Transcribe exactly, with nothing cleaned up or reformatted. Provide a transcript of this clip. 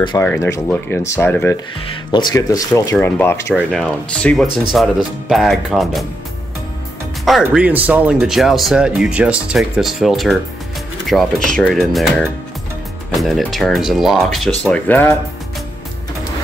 Purifier, and there's a look inside of it. Let's get this filter unboxed right now and see what's inside of this bag condom. All right, reinstalling the Jowset, you just take this filter, drop it straight in there, and then it turns and locks just like that.